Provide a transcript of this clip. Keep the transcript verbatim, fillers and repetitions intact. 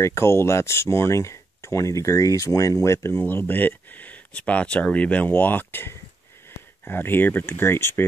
Very cold out this morning, twenty degrees, wind whipping a little bit. Spot's already been walked out here, but the Great Spirit.